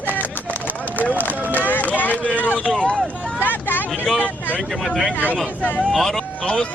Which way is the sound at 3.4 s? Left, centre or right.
Left.